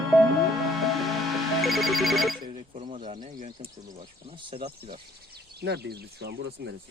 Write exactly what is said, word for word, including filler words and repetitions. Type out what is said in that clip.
Çevre Koruma Derneği Yönetim Kurulu Başkanı Sedat Güler. Neredeyiz biz şu an? Burası neresi?